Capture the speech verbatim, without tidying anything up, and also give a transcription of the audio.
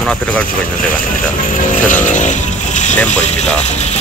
아무나 들어갈 수가 있는 데가 아닙니다. 저는 멤버입니다.